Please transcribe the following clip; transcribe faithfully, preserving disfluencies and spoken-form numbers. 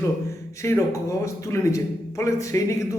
সেই রক্ষা কবচ তুলে নিয়েছে। ফলে সেই নিয়ে কিন্তু।